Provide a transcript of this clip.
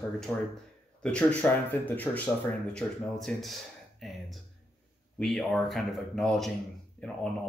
Purgatory, the Church Triumphant, the Church Suffering, and the Church Militant. And we are kind of acknowledging on